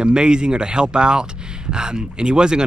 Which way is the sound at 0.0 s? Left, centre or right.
Right.